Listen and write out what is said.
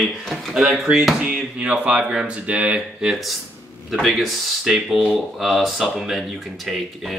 And then creatine, you know, 5 grams a day. It's the biggest staple supplement you can take.